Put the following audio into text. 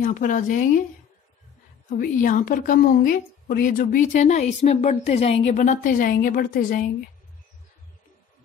यहाँ पर आ जाएंगे। अब यहाँ पर कम होंगे और ये जो बीच है ना इसमें बढ़ते जाएंगे, बनाते जाएंगे, बढ़ते जाएंगे।